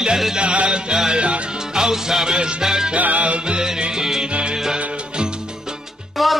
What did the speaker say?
لەلاتایە ئەو سەڕێش دەکا برینە.